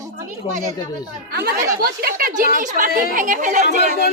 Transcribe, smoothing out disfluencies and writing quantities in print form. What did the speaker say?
আমাদের প্রত্যেকটা জিনিসপাতি ভেঙে ফেলেছে।